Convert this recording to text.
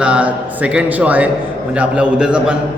Second show आहे, म्हणजे आपला उद्याचा पण.